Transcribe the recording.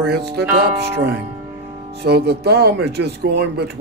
It's the top string. So the thumb is just going between.